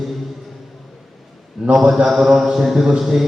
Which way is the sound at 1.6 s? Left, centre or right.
Centre.